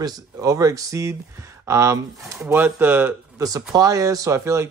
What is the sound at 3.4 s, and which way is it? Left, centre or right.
Speech, right.